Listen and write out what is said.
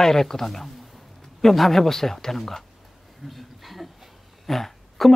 이랬거든요. 여러분 한번 해보세요. 되는가? 예. 그